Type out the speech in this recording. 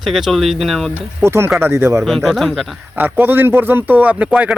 থেকে 40 দিনের মধ্যে প্রথম কাটা দিতে পারবেন, তাই না? প্রথম কাটা। আর কতদিন পর্যন্ত আপনি কয় কাটা?